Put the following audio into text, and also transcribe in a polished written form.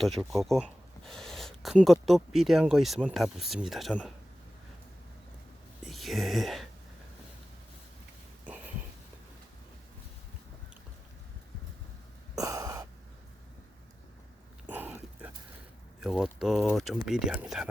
묻어줄 거고, 큰 것도 삐리한 거 있으면 다 묻습니다. 저는 이게 요것도 좀 삐리합니다.